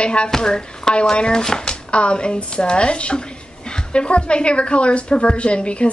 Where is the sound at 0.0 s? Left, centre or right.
Left.